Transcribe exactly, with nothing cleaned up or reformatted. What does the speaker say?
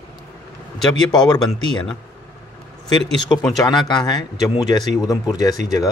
जब ये पावर बनती है ना, फिर इसको पहुंचाना कहाँ है? जम्मू जैसी, उधमपुर जैसी जगह।